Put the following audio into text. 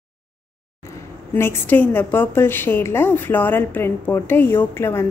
Next இந்த purple ஷேடில் floral print போட்டு யோக்கில் வந்து.